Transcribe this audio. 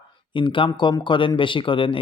Income কম করেন বেশি করেন।